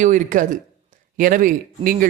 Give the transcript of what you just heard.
இருக்காது. எனவே நீங்கள்.